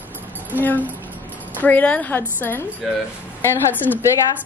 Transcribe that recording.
We have Breda and Hudson. Yeah. And Hudson's big ass